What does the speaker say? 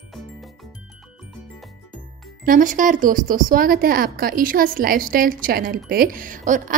नमस्कार दोस्तों, स्वागत है आपका ईशा's लाइफस्टाइल चैनल पे। और